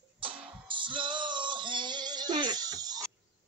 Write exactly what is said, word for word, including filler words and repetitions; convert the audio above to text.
Slow hand.